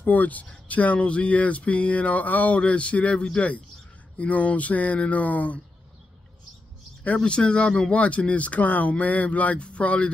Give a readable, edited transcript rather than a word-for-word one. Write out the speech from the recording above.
Sports channels, ESPN, all that shit every day. You know what I'm saying? And ever since I've been watching this clown, man, like probably.